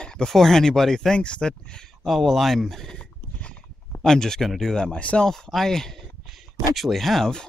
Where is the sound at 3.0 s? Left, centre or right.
Centre.